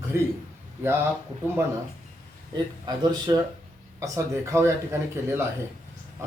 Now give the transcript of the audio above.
घरी या कुटुंबानं एक आदर्श असा देखाव या ठिकाणी केलेला आहे.